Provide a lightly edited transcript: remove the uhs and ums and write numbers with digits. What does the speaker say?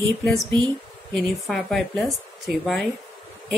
A plus B यानी 5y plus 3y,